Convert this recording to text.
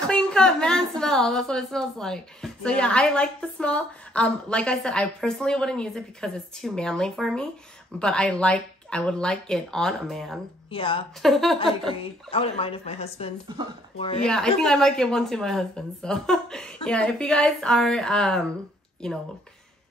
Clean cut man smell. That's what it smells like. So yeah, I like the smell. Like I said, I personally wouldn't use it because it's too manly for me, but I would like it on a man. Yeah, I agree. I wouldn't mind if my husband wore it. Yeah, I think I might give one to my husband. So yeah, if you guys are, you know,